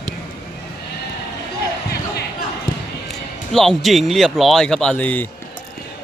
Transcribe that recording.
ลองยิงเรียบร้อยครับอาลี